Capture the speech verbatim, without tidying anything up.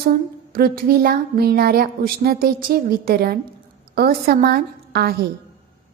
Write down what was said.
पृथ्वीला मिळणाऱ्या उष्णतेचे वितरण असमान आहे.